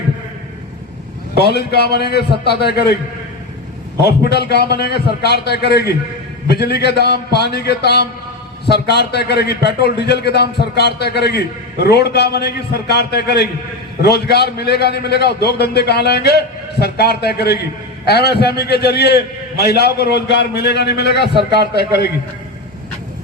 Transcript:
College कहां बनेंगे, सत्ता तय करेगी। हॉस्पिटल कहां बनेंगे, सरकार तय करेगी। बिजली के दाम, पानी के दाम सरकार तय करेगी। पेट्रोल डीजल के दाम सरकार तय करेगी। रोड कहां बनेगी, सरकार तय करेगी। रोजगार मिलेगा नहीं मिलेगा, उद्योग धंधे कहां लाएंगे, सरकार तय करेगी। एमएसएमई के जरिए महिलाओं को रोजगार मिलेगा नहीं मिलेगा, सरकार तय करेगी।